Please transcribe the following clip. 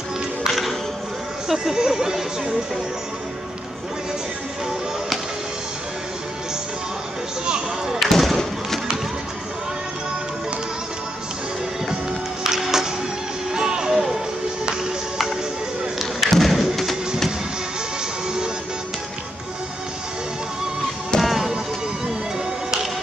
まあまあ。